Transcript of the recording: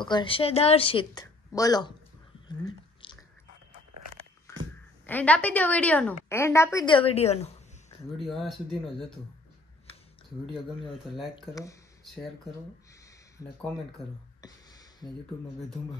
કરશે દર્શિત. બોલો, એન્ડ આપી દો વિડીયોનો, એન્ડ આપી દો વિડીયોનો. વિડીયો આ સુધીનો જ હતો. તો વિડીયો ગમ્યો હોય તો લાઈક કરો, શેર કરો અને કોમેન્ટ કરો અને યુટ્યુબમાં બધું.